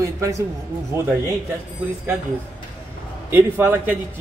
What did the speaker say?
Ele parece o vô da gente, acho que por isso que é disso. Ele fala que é de